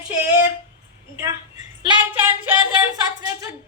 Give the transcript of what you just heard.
Share, ఇంకా like చేయండి, share చేయండి, సబ్స్క్రైబ్.